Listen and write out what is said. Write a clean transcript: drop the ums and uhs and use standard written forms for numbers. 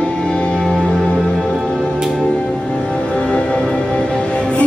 (no speech)